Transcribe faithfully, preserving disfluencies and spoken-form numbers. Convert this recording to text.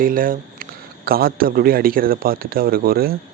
வெளியில் காற்று அப்படி இப்படி அடிக்கிறத பார்த்துட்டு அவருக்கு ஒரு.